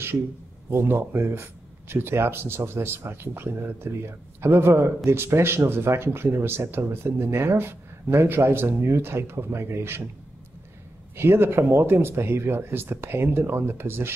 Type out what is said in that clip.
Tissue will not move due to the absence of this vacuum cleaner at the rear. However, the expression of the vacuum cleaner receptor within the nerve now drives a new type of migration. Here, the primordium's behavior is dependent on the position.